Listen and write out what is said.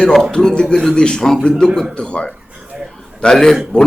অর্থনীতিকে যদি সমৃদ্ধ করতে হয় তাহলে।